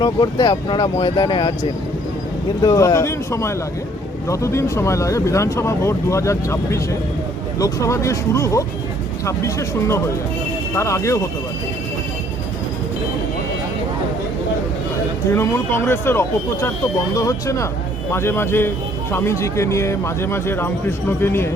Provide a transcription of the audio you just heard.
করতে আপনারা ময়দানে আছেন, কিন্তু যতদিন সময় লাগে, বিধানসভা ভোট 2026-এ লোকসভা দিয়ে শুরু হোক, 26-এ শূন্য হয়ে যাবে, তার আগেও হতে পারে। তৃণমূল কংগ্রেসের অপপ্রচার তো বন্ধ হচ্ছে না, মাঝে মাঝে স্বামীজিকে নিয়ে, মাঝে মাঝে রামকৃষ্ণকে নিয়ে।